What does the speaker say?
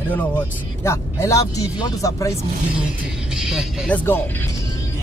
I don't know what. Yeah, I love tea. If you want to surprise me, give me tea. Let's go.